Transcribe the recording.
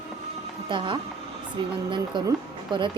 आता हा श्रीवंदन करून परत.